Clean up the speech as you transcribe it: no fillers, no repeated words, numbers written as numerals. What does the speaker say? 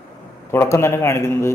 തുടക്കം തന്നെ കാണിക്കുന്നത്.